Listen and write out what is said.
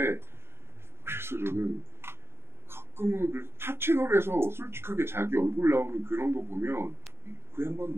그래서 저는 가끔은 그래서 타 채널에서 솔직하게 자기 얼굴 나오는 그런 거 보면 그 양반.